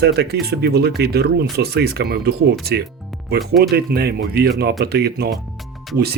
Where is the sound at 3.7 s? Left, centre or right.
Right.